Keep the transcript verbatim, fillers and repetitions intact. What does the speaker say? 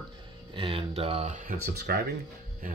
And, uh, and subscribing.